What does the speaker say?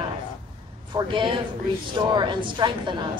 Forgive, restore, and strengthen us.